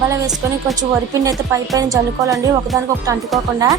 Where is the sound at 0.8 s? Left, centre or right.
Centre.